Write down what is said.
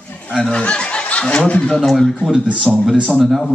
And a lot of people don't know I recorded this song, but it's on an album.